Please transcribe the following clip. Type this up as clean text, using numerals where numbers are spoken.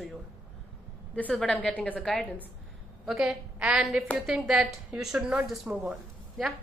You. This is what I'm getting as a guidance. Okay, and if you think that you should not, just move on. Yeah.